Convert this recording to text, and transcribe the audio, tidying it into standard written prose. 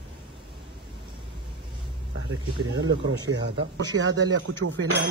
راح récupérer غير le crochet هذا، ال crochet هذا اللي راكم تشوفوا فيه.